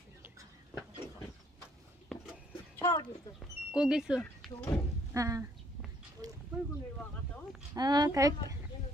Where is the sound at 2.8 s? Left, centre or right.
Centre.